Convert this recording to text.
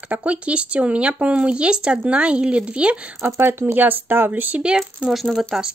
К такой кисти у меня, по-моему, есть одна или две, поэтому я оставлю себе, можно вытаскивать.